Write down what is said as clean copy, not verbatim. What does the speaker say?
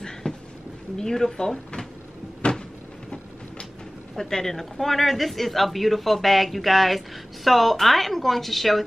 Beautiful. Put that in the corner. This is a beautiful bag, you guys. So I am going to share with